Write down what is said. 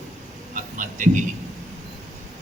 आत्महत्या केली.